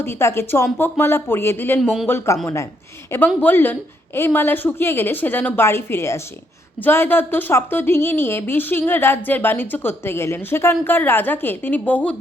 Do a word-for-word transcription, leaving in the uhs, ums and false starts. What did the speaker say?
তাকে চম্পকমালা পরিয়ে দিলেন মঙ্গল কামনায় এবং বললেন, এই মালা শুকিয়ে গেলে সে যেন বাড়ি ফিরে আসে। জয়দত্ত সপ্তডিঙি নিয়ে বীরসিংহের রাজ্যের বাণিজ্য করতে গেলেন। সেখানকার রাজাকে তিনি বহু।